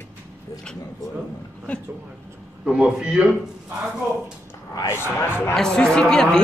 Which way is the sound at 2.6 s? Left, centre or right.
Centre.